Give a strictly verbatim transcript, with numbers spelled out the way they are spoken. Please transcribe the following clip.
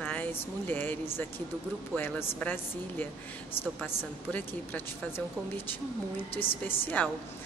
Mais mulheres aqui do Grupo Elas Brasília. Estou passando por aqui para te fazer um convite muito especial.